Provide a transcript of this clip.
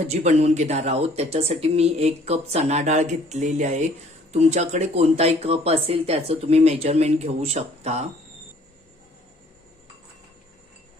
भजी बनवून घेणार आहोत. त्याच्यासाठी मी 1 कप चणा डाळ घेतलेली आहे. तुमच्याकडे कोणताही कप असेल त्याचं तुम्ही मेजरमेंट घेऊ शकता.